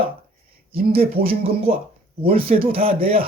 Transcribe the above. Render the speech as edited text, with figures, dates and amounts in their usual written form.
임대보증금과 월세도 다 내야.